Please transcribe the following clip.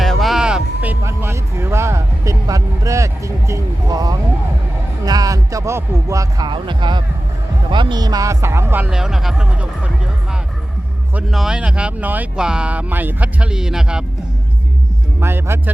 แต่ว่าเป็นวันนี้ถือว่าเป็นวันแรกจริงๆของ งานเจ้าพ่อปู่บัวขาวนะครับ แต่ว่ามีมา 3 วันแล้วนะครับท่านผู้ชมคนเยอะมาก คนน้อยนะครับ น้อยกว่าใหม่พัชรีนะครับ ใหม่พัช